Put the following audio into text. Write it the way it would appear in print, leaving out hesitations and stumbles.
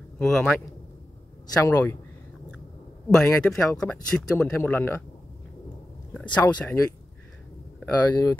Vừa mạnh. Xong rồi 7 ngày tiếp theo các bạn xịt cho mình thêm một lần nữa. Sau xẻ nhụy.